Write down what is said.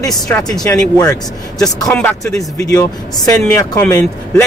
This strategy and it works, just come back to this video, send me a comment, let